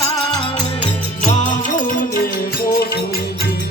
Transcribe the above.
આવે. નાનું ને મોટું.